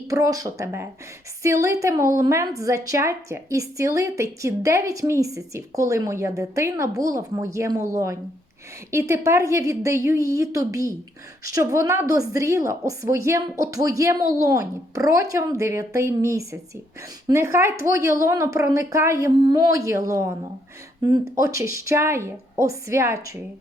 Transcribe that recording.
Прошу тебе зцілити момент зачаття і зцілити ті 9 місяців, коли моя дитина була в моєму лоні. І тепер я віддаю її тобі, щоб вона дозріла у твоєму лоні протягом 9 місяців. Нехай твоє лоно проникає моє лоно, очищає, освячує.